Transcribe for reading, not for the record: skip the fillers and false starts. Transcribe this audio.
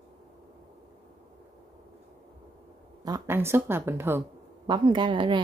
Đó, đăng xuất là bình thường, bấm cái là ra.